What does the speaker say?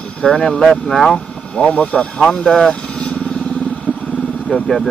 I'm turning left now. I'm almost at Honda. Let's go get